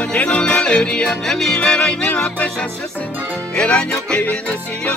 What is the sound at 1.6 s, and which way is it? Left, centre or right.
Music, centre.